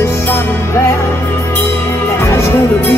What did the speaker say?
Something that's gonna be.